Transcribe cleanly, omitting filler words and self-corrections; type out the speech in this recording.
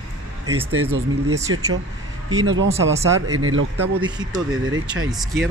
Este es 2018 y nos vamos a basar en el octavo dígito de derecha a izquierda.